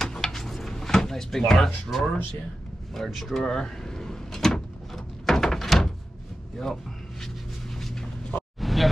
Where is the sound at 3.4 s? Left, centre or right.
Centre.